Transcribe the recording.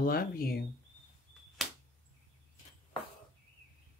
Love you.